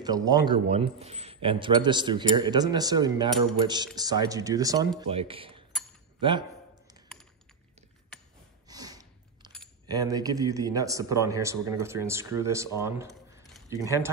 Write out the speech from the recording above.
The longer one and thread this through here. It doesn't necessarily matter which side you do this on, like that. And they give you the nuts to put on here, so we're gonna go through and screw this on. You can hand